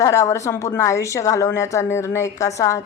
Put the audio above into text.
आधारावर संपूर्ण आयुष्य घालवण्याचा निर्णय कसा?